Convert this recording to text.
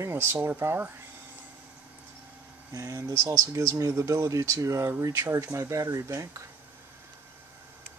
With solar power. And this also gives me the ability to recharge my battery bank.